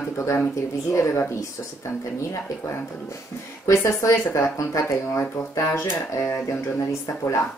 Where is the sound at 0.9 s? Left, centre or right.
Left.